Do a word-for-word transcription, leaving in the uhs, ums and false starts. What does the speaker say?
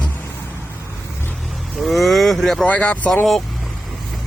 เออเรียบร้อยครับสองหก